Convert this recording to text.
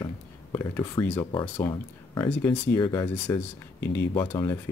whether to freeze up or so on. All right, as you can see here, guys, it says in the bottom left